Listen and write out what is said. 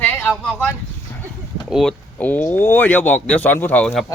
เอาบอกก่อน โอ้โอ้ยเดี๋ยวบอกเดี๋ยวสอนผู้เฒ่าครับ